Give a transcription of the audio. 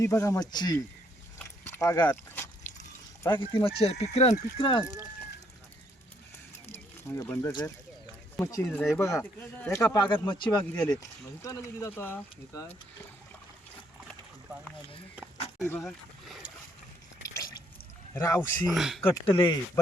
ही बघा मच्छी पागात. बघा किती मच्छी आहे. पिकरन पिकरन म्हणजे बंद कर. मच्छी आहे बघा, एका पागात मच्छी बाकी आले. ही बघा. रावशी कटले.